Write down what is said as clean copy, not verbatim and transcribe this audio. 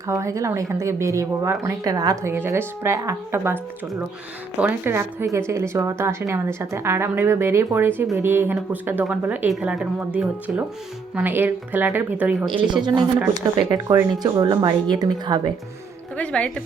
খাওয়া হয়ে গেলে আমরা এখান থেকে বেরিয়ে পড়বো। আর অনেকটা রাত হয়ে গেছে গাইস, প্রায় 8টা বাজতে চললো। তো অনেকটা রাত হয়ে গেছে, এলিশ বাবা তো আসেনি আমাদের সাথে। আর আমরা এবার বেরিয়ে পড়েছি, বেরিয়ে এখানে ফুচকার দোকান পেলো, এই ফ্ল্যাটের মধ্যেই হচ্ছিলো, মানে এর ফ্ল্যাটের ভেতরেই হচ্ছিল। এলিশের জন্য এখানে ফুচকা প্যাকেট করে নিচ্ছে, ওকে বললাম বাড়ি গিয়ে তুমি খাবে। তো বেশ বাড়িতে।